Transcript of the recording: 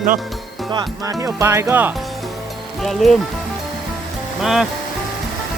เนาะก็มาเที่ยวปายก็ อย่าลืม มา